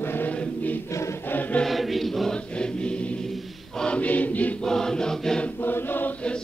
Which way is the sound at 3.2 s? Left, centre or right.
Centre.